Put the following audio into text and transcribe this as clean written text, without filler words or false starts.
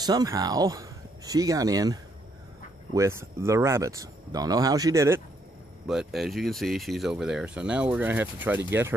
Somehow, she got in with the rabbits. Don't know how she did it, but as you can see, she's over there. So now we're going to have to try to get her.